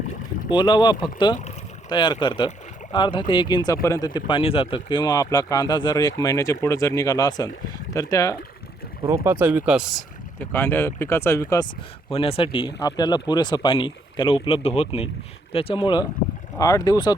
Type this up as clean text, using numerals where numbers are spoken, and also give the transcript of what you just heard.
ओलावा फक्त तयार करतं. अर्धा ते 1 इंचापर्यंत ते पाणी जातं किंवा आपला कांदा जर एक महिन्याच्या पुढं जर निघाला असेल तर त्या रोपाचा विकास, त्या कांद्या पिकाचा विकास होण्यासाठी आपल्याला पुरेसं पाणी त्याला उपलब्ध होत नाही. त्याच्यामुळं 8 दिवसात.